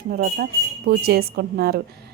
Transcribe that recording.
వ్రతం పూజ చేసుకుంటున్నారు.